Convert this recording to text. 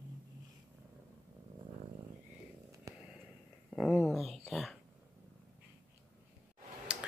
ไหนค่ะ